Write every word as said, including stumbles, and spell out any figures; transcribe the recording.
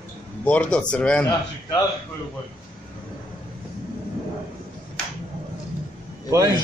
Bordo crveno. Kaži, kaži koju boju. Bojim.